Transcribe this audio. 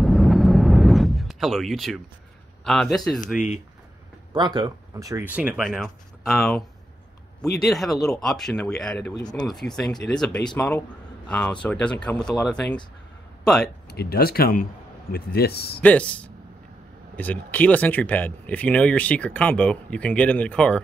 Hello, YouTube. This is the Bronco. I'm sure you've seen it by now. We did have a little option that we added. It was one of the few things. It is a base model, so it doesn't come with a lot of things, but it does come with this. This is a keyless entry pad. If you know your secret combo, you can get in the car.